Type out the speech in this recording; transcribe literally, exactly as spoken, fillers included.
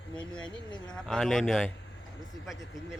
เหนื่อยๆนิดนึงนะครับ อ่าเหนื่อย รู้สึกว่าจะถึงเว